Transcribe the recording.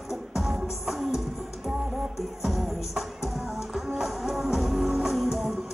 The backseat, gotta be first. I'm like the ringleader.